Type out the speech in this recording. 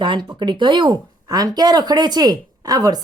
કાન પકડી કહ્યું, આમ ક્યાં રખડે છે? આ વરસાદ.